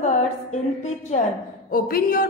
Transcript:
Words in picture. Open your